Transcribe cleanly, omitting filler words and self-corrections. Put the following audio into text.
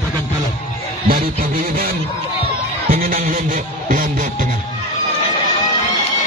Akan kalah dari Paguyuban Pengenang Lombok, Lombok Tengah.